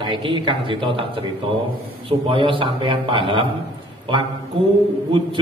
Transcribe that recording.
Saiki Kang Jito tak cerita supaya sampean paham laku wujud.